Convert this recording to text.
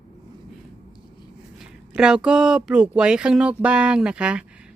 เราก็ปลูกไว้ข้างนอกบ้างนะคะ